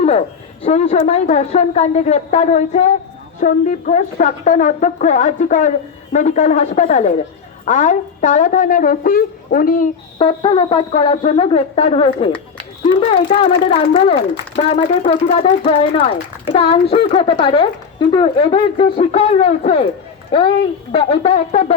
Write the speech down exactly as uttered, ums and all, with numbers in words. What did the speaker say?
সেই সময় ধর্ষণ কাণ্ডে গ্রেপ্তার হয়েছে সন্দীপ ঘোষ, প্রাক্তন অধ্যক্ষ আরজিকর মেডিকেল হাসপাতালের। আর টালা থানার ওসি উনি তথ্য লোপাট করার জন্য গ্রেপ্তার হয়েছে। কিন্তু এটা আমাদের আন্দোলন বা আমাদের প্রতিবাদের জয় নয়, এটা আংশিক হতে পারে, কিন্তু এদের যে শিকড় রয়েছে, এই এটা একটা।